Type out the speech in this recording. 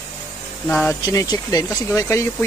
Na chine-check din kasi kayo po.